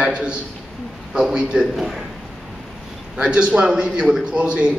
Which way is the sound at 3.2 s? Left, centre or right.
Centre.